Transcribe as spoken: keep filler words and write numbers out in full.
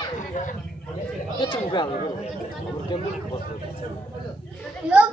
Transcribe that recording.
के चाहिँ मुखा हाल्नु? हाम्रो टेम्पल।